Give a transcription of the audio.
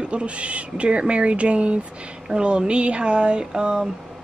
Little Mary Janes, her little knee-high.